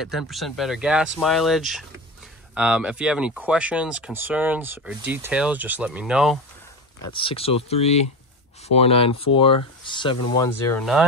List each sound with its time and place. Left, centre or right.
0.3 s speech: centre
7.0 s speech: centre